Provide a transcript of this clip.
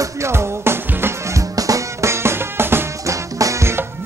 Y'all.